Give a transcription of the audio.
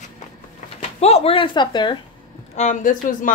Well, we're going to stop there. This was my